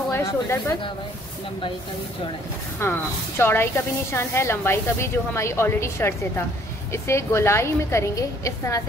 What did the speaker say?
हुआ है शोल्डर पर, लंबाई का भी चौड़ाई, हाँ चौड़ाई का भी निशान है, लंबाई का भी, जो हमारी ऑलरेडी शर्ट से था। इसे गोलाई में करेंगे इस तरह से।